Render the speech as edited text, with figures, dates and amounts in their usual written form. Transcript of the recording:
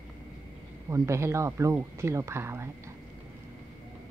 วนไปให้รอบลูกที่เราผ่าไว้